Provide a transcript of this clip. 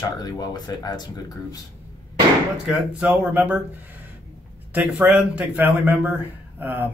Shot really well with it. I had some good groups. That's good. So remember, take a friend, take a family member.